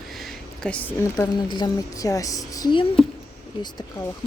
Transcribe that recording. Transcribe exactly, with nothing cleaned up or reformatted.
Якась, напевно, для миття стін. Є така.